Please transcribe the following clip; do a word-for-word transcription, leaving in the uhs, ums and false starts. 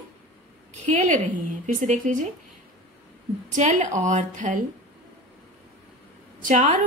खेल रही हैं। फिर से देख लीजिए, जल और थल चारों।